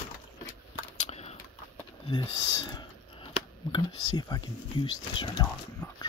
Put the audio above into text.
This, I'm gonna see if I can use this or not. I'm not